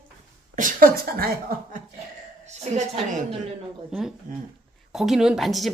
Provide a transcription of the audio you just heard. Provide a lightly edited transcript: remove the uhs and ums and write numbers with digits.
시원찮아요. 지가 잘못 누르는 거지. 응? 거기는 만지지.